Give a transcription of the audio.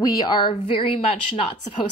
We are very much not supposed